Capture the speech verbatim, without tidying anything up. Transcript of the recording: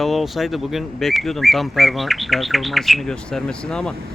Hava olsaydı bugün bekliyordum tam performansını göstermesini ama.